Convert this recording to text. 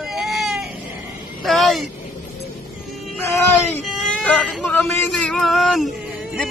Nay! Nay! Bakit mo kami iniwan?